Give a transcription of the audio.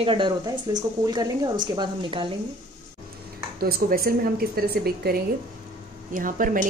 का डर होता है, इसलिए इसको कूल कर लेंगे और उसके बाद हम निकाल लेंगे। तो इसको वेसल में हम किस तरह से बेक करेंगे, यहाँ पर मैंने।